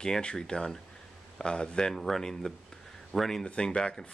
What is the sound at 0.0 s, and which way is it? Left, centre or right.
Speech, centre.